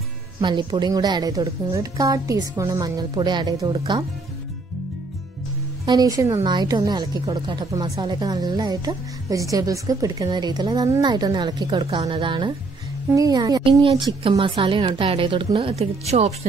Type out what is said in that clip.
മല്ലിപ്പൊടിയും കൂടെ ആഡ് ചെയ്ത് കൊടുക്കുന്നത്. ഒരു 1/4 ടീസ്പൂണ് മഞ്ഞൾപ്പൊടി ആഡ് ചെയ്ത് കൊടുക്കാം. അതിനുശേഷം നന്നായിട്ടൊന്ന് ഇളക്കി കൊടുക്കാം കേട്ടോ. അപ്പോൾ മസാലയൊക്കെ നല്ലതായിട്ട് വെജിറ്റബിൾസ്ക്ക് പിടിക്കുന്ന രീതിയിൽ നന്നായിട്ടൊന്ന് ഇളക്കി കൊടുക്കാവുന്നതാണ്. ഇനി ഞാൻ ചിക്കൻ മസാലയാണ് കേട്ടോ ആഡ് ചെയ്ത് കൊടുക്കുന്നത്. തികച്ചും ഓപ്ഷണൽ.